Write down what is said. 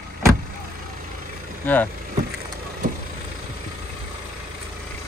Yeah.